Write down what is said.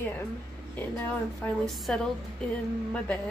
a.m. and now I'm finally settled in my bed.